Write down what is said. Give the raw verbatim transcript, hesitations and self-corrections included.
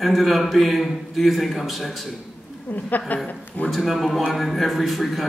Ended up being Do You Think I'm Sexy? Right. Went to number one in every free country.